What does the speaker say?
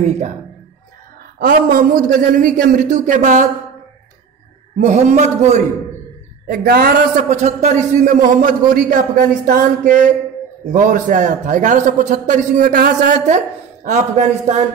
का। अब महमूद गजनवी के मृत्यु के बाद मोहम्मद गोरी 1175 ईस्वी में मोहम्मद गोरी के अफगानिस्तान के गौर से आया था। 1175 ईस्वी में कहाँ से आए थे? अफगानिस्तान।